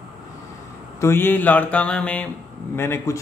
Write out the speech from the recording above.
तो ये लाड़काना में मैंने कुछ